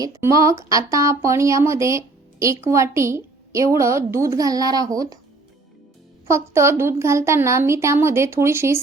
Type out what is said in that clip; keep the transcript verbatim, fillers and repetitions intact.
मग आता आपण यामध्ये एक वाटी एवढं दूध घालणार आहोत. फक्त दूध घालताना मी त्यामध्ये थोडीशी.